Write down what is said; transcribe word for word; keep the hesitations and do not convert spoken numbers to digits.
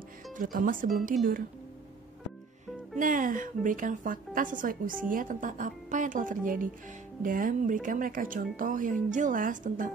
terutama sebelum tidur. Nah, berikan fakta sesuai usia tentang apa yang telah terjadi dan berikan mereka contoh yang jelas tentang